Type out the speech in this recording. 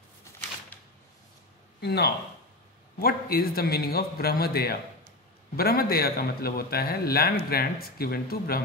Now what is the meaning of Brahmadeya? Brahmadeya का मतलब होता है land grants given to Brahmin.